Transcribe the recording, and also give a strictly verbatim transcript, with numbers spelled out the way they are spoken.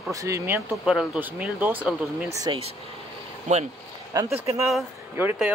Procedimiento para el dos mil dos al dos mil seis. Bueno, antes que nada, yo ahorita ya